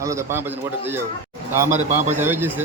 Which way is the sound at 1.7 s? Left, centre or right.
Right.